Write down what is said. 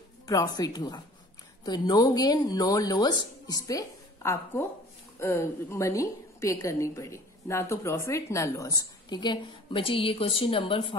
Profit हुआ। तो no gain no loss, इस पे आपको मनी पे करनी पड़ी, ना तो प्रॉफिट ना लॉस। ठीक है बच्चे, ये क्वेश्चन नंबर।